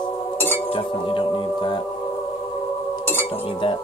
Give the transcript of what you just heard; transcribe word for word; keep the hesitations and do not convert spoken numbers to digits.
Definitely don't need that. Don't need that.